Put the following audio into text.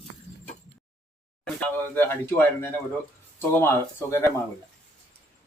ഇത് അടിച്ചു വാരുന്നതിന് ഒരു സുഖകരമാവില്ല.